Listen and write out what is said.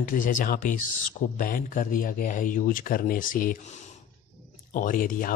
Countries है जहाँ पे इसको बैन कर दिया गया है यूज करने से। और यदि आप